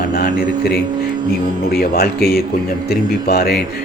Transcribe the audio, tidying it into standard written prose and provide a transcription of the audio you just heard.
நான் இருக்கிறேன். நீ உன்னுடைய வாழ்க்கையை கொஞ்சம் திரும்பி பாரேன்.